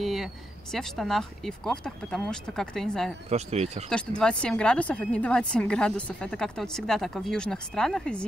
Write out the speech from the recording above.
И все в штанах и в кофтах, потому что как-то, не знаю... Потому что ветер. То, что 27 градусов, это не 27 градусов. Это как-то вот всегда так в южных странах.